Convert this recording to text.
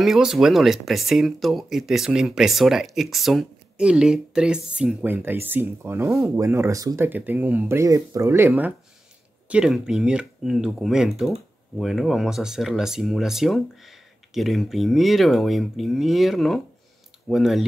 Amigos, bueno, les presento, esta es una impresora Epson L355, ¿no? Bueno, resulta que tengo un breve problema. Quiero imprimir un documento. Bueno, vamos a hacer la simulación. Quiero imprimir, me voy a imprimir, ¿no? Bueno, el